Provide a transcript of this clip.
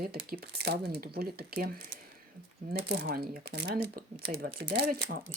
Такі представлені доволі таки непогані, як на мене, цей 29, а ось.